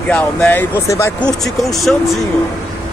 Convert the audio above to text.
Legal, né? E você vai curtir com o Xandinho.